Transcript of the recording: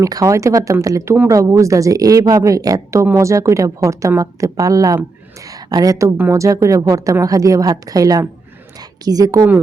খাওয়াইতে পারতাম, তাহলে তোমরাও বুঝতা যে এইভাবে এত মজা কইরা ভর্তা মাখতে পারলাম আর এত মজা কইরা ভর্তা মাখা দিয়ে ভাত খাইলাম, কি যে কমু।